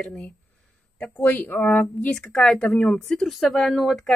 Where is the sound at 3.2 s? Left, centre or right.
Centre.